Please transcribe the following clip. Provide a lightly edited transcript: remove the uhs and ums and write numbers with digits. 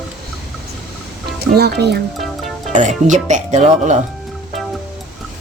ลอกหรือยัง อะไรเพิ่งจะแปะจะลอกเหรอ?